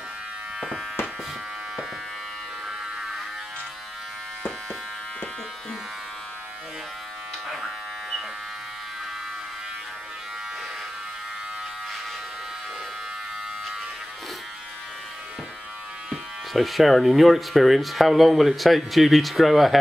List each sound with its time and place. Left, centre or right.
7.4 s electric shaver: centre
16.5 s speech: centre